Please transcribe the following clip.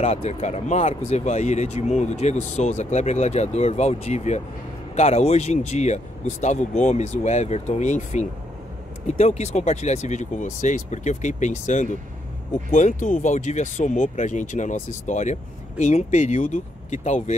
Caráter, cara. Marcos, Evair, Edmundo, Diego Souza, Kleber Gladiador, Valdívia. Cara, hoje em dia, Gustavo Gomes, o Everton e enfim. Então eu quis compartilhar esse vídeo com vocês porque eu fiquei pensando o quanto o Valdívia somou pra gente na nossa história em um período que talvez